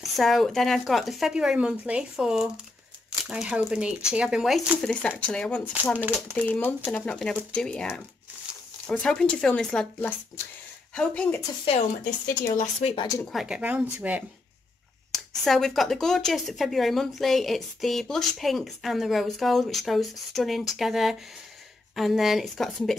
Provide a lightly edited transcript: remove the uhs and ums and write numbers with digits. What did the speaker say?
So then I've got the February monthly for my Hobonichi. I've been waiting for this actually. I want to plan the month and I've not been able to do it yet. I was hoping to film this video last week, but I didn't quite get round to it. So we've got the gorgeous February monthly. It's the blush pinks and the rose gold, which goes stunning together. And then it's got some bits